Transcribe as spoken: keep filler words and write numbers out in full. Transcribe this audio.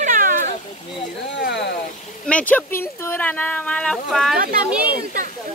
Mira. Me echó pintura nada más la Fabi. Yo también.